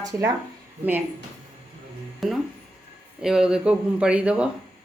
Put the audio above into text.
ছিলাম মেয়ে, এবার ওদেরকেও ঘুম পাড়িয়ে দেবো।